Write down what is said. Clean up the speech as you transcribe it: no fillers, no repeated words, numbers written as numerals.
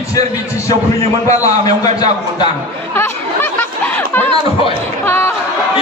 BTR बिटिसिआव फैयोमोनब्ला लामायावनो गायब जागौमोनदां। हयना नय?